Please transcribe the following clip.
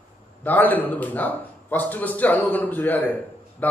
Dalton வந்து பார்த்தீங்கன்னா first அணுவை கண்டுபிடிச்சது யாரு?